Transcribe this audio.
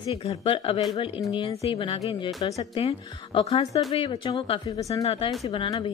इसे घर पर अवेलेबल इंग्रेडिएंट से ही बना के एंजॉय कर सकते हैं और ख़ास तौर पे ये बच्चों को काफ़ी पसंद आता है। इसे बनाना।